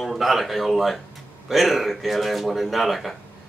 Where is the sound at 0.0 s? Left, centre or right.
Centre.